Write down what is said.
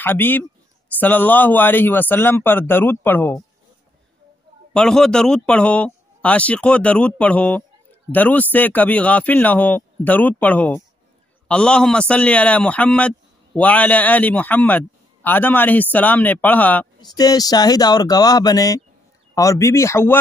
हबीब सल्लल्लाहु अलैहि वसल्लम पर दरूद पढ़ो, पढ़ो दरूद पढ़ो, आशिक़ो दरूद पढ़ो, दरूद से कभी गाफिल न हो, दरूद पढ़ो। अल्लाहुम्मा सल्ली अला मुहम्मद व अला आलि मुहम्मद। आदम अलैहिस्सलाम ने पढ़ा, फरिश्ते शाहिद और गवाह बने और बीबी हव्वा।